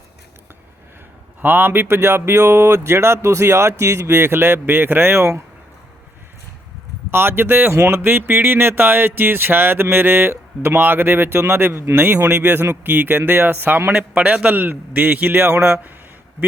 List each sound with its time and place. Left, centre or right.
1.4 s speech: right
7.1 s a man's voice: right
13.9 s a man's voice: centre